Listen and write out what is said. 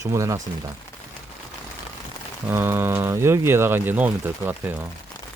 주문해 놨습니다. 여기에다가 이제 놓으면 될 것 같아요.